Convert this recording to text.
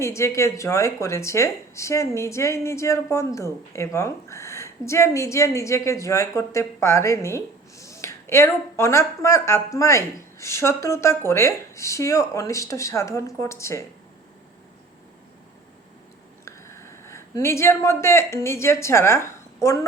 নিজেকে জয় করেছে সে নিজেই নিজের বন্ধু, এবং যে নিজে নিজেকে জয় করতে পারেনি এরূপ অনাত্মার আত্মাই শত্রুতা করে স্বীয় অনিষ্ট সাধন করছে। নিজের মধ্যে নিজের ছাড়া অন্য